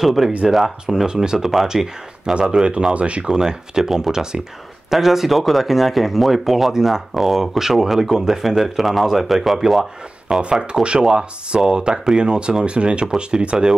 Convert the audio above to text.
Dobre vyzerá, aspoň mne osobne sa to páči, a za druhé je to naozaj šikovné v teplom počasí. Takže asi toľko také nejaké moje pohľady na košelu Helikon Defender, ktorá naozaj prekvapila. Fakt košela s tak príjemnou cenou, myslím, že niečo pod 40 eur.